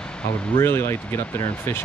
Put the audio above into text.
I would really like to get up there and fish.